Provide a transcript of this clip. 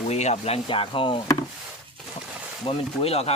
ปุ๋ยครับ หลังจากเขา บ่แม่นปุ๋ยหรอกครับ